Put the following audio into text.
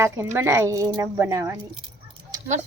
નાખીને બનાવી, એને બનાવવાની.